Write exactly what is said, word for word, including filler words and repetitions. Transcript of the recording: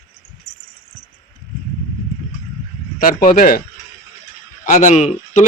தற்போது அதன் துளை.